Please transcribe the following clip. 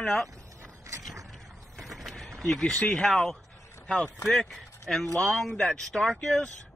Up. You can see how thick and long that stalk is.